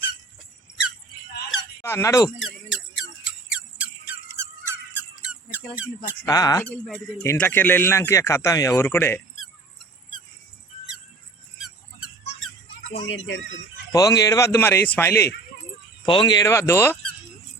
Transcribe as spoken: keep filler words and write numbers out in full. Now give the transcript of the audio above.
అన్నాడు. ఆ, ఇంట్లోకి వెళ్ళి వెళ్ళినాక ఇక కథం, ఇక ఉరుకుడే. పోంగి ఏడవద్దు మరి స్మైలీ, పోంగి ఏడవద్దు.